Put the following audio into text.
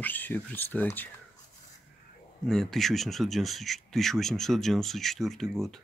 Можете себе представить. Нет, 1894 год.